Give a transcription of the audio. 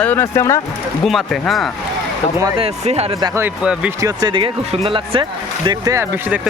জন্য এসছি আমরা গুমাতে। হ্যাঁ, তো গুমাতে এসছি। আর দেখো এই বৃষ্টি হচ্ছে এদিকে, খুব সুন্দর লাগছে দেখতে, আর বৃষ্টি দেখতে।